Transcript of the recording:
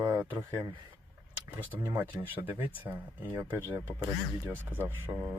Трохи просто внимательніше дивитися. І опять же, я в попередньому відео сказав, що